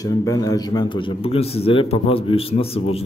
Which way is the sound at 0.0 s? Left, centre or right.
Centre.